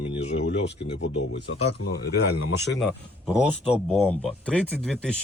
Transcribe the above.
Мені Жигульовський не подобається. А так, ну реально, машина просто бомба. 32 тисячі.